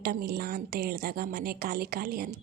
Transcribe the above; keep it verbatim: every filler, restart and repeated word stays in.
Item ಇಲ್ಲ ಅಂತ ಹೇಳಿದಾಗ ಮನೆ ಖಾಲಿ ಖಾಲಿ ಅಂತ.